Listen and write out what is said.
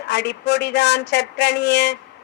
அடிப்பொடிதான் சற்றணிய.